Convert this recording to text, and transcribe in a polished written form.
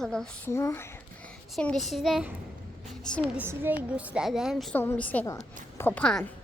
Arkadaşlar. Şimdi size göstereyim son bir şey var. Popan.